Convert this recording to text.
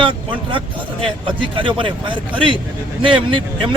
Contractor અને અધિકારીઓ પર એફઆઈઆર કરી ને એમને.